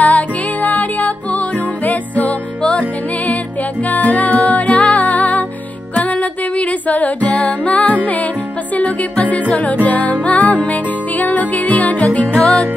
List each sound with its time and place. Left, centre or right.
0.0 s music: left
3.9 s music: left
6.9 s music: left